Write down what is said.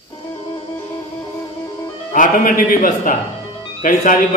Automatic भी बजता है। कई सारी।